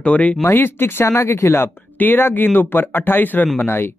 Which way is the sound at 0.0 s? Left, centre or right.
Left.